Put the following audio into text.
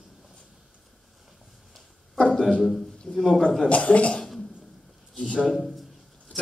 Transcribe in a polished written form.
Partnerzy. Mówimy o partnerstwie dzisiaj.